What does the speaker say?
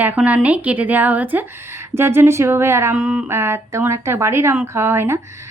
এখন আর নেই, কেটে দেওয়া হয়েছে, যার জন্য সেভাবে আর আম তেমন একটা বাড়ির আম খাওয়া হয় না।